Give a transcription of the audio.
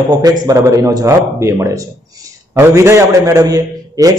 F of x બરાબર એનો જવાબ 2 મળે છે. હવે વિધેય આપણે મેળવીએ. એક્સ.